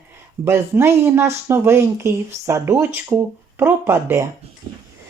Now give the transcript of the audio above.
Без неї наш новенький в садочку пропаде.